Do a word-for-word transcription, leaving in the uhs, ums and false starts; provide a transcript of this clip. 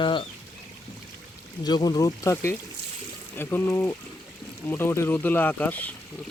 যখন রোদ থাকে, এখনও মোটামুটি রোদেলা আকাশ।